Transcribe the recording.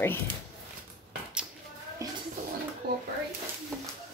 It doesn't want to cooperate.